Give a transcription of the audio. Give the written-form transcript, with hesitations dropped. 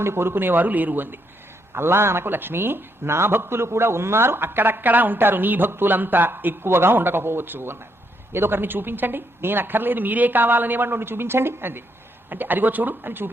కోరుకునేవారు లేరు అంది. అల్లా అనకు లక్ష్మి, నా భక్తులు కూడా ఉన్నారు, అక్కడక్కడా ఉంటారు, నీ భక్తులంతా ఎక్కువగా ఉండకపోవచ్చు అన్నారు. ఏదో ఒకరిని చూపించండి, నేను అక్కర్లేదు మీరే కావాలనేవాడిని చూపించండి అంది. అంటే అదిగో చూడు అని.